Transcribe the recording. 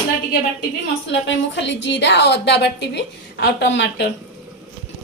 ମସଲା ଟିକେ ବାଟିବି। ମସଲା ପାଇଁ ମୁଁ ଖାଲି ଜିରା ଆଉ ଅଦା ବାଟିବି ଆଉ ଟମାଟର।